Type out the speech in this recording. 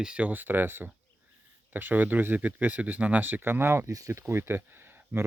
З цього стресу. Так що ви, друзі, підписуйтесь на наш канал і слідкуйте. Ми